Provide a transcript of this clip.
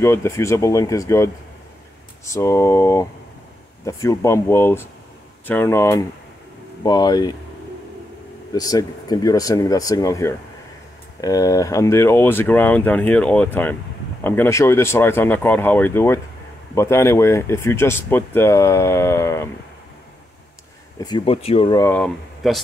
Good, the fusible link is good, so the fuel pump will turn on by the computer sending that signal here, and they're always ground down here all the time. I'm gonna show you this right on the car how I do it. But anyway, if you just put if you put your test